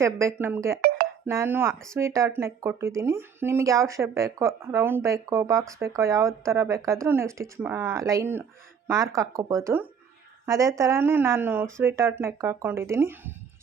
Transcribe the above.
Shape ಬೇಕು ನಮಗೆ. ನಾನು sweet heart neck ಕೊಟ್ಟಿದ್ದೀನಿ. ನಿಮಗೆ ಯಾವ ಶೇಪ್ ಬೇಕೋ, ರೌಂಡ್ ಬೇಕೋ, ಬಾಕ್ಸ್ ಬೇಕೋ, ಯಾವ ಥರ ಬೇಕಾದರೂ ನೀವು stitch line mark ಹಾಕ್ಕೋಬೋದು. ಅದೇ ಥರನೇ ನಾನು sweet heart neck ಹಾಕ್ಕೊಂಡಿದ್ದೀನಿ.